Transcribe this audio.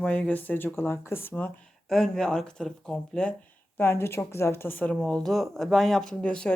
Gösterecek olan kısmı ön ve arka tarafı komple. Bence çok güzel bir tasarım oldu. Ben yaptım diye.